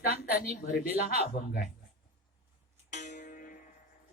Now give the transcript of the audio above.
दृष्टांताने भरलेला हा अभंग आहे.